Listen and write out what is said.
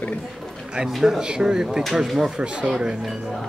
I'm not sure if they charge more for soda in there though.